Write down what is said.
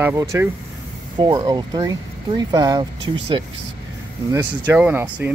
502-403-3526. And this is Joe, and I'll see you